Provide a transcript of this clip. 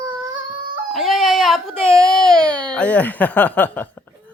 아야야야, 아프대. 아야.